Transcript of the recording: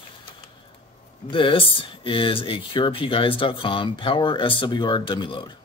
This is a QRPguys.com Power SWR dummy load.